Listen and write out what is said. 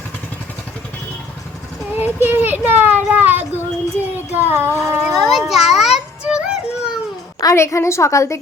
আর এখানে সকাল থেকে।